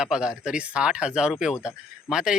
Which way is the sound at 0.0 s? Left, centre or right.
Centre.